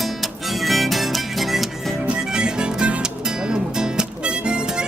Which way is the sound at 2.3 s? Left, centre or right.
Centre.